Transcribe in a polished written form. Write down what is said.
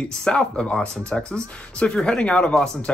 South of Austin, Texas. So if you're heading out of Austin,